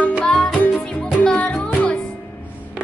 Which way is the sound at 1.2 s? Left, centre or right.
Centre.